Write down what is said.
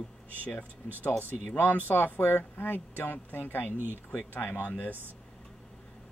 Shift, install cdrom software. I don't think I need QuickTime on this.